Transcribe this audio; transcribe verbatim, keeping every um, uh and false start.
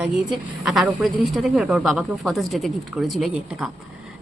লাগিয়েছে। আর তার উপরে জিনিসটা দেখবে, ওটা ওর বাবাকেও ফাদার্স ডেতে গিফট করেছিল, এই একটা কাপ।